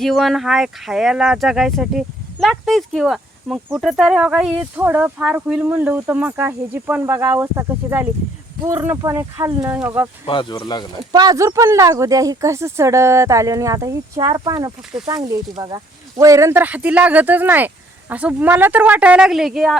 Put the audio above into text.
जीवन हाय, खायला जगायसाठी लागतंयच किंवा मग कुठं तरी हो का हे थोडं फार होईल म्हणलं होतं मका. ह्याची पण बघा अवस्था कशी झाली, पूर्णपणे खालनं हो का. पाजवर लागला. पाजूर पण लागू द्या, ही कसं सडत आली. आणि आता ही चार पानं फक्त चांगली आहे ती बघा. वैरण तर हाती लागतच नाही असं मला तर वाटायला लागले की.